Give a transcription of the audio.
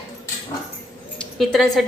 पितरांसाठी.